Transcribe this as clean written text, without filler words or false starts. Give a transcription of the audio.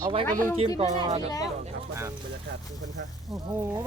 เอาไว้กับลุงจิมก่อน ครับมาเบิ่งบรรยากาศของเพิ่นครับ โอ้โห